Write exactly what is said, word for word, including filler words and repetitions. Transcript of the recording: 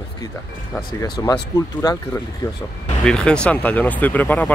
Mezquita. Así que eso, más cultural que religioso. Virgen Santa, yo no estoy preparado para